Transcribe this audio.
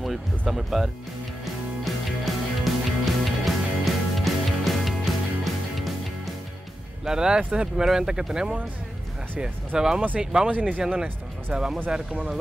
Está muy padre. La verdad, este es el primer evento que tenemos. Así es. O sea, vamos iniciando en esto. O sea, vamos a ver cómo nos